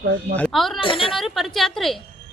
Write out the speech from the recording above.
ಅವ್ರು ನಮ್ಮ ಮನೆಯವ್ರಿಗೆ ಪರಿಚಯ ಆತ್ರಿ.